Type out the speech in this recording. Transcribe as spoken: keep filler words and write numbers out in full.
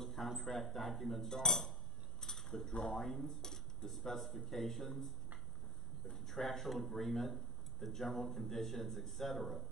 Contract documents are. The drawings, the specifications, the contractual agreement, the general conditions, et cetera.